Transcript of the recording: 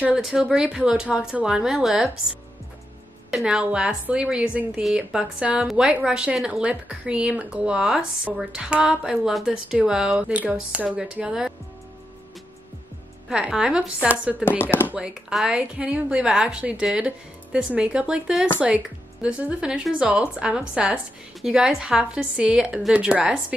Charlotte Tilbury Pillow Talk to line my lips. And now lastly, we're using the Buxom White Russian Lip Cream Gloss over top. I love this duo. They go so good together. Okay, I'm obsessed with the makeup. Like, I can't even believe I actually did this makeup like this. Like, this is the finished results. I'm obsessed. You guys have to see the dress.